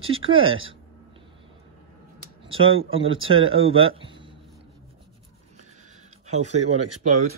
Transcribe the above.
Which is great. So I'm going to turn it over. Hopefully it won't explode.